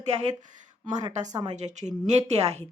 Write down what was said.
आहेत, मराठा समाजाचे नेते आहेत.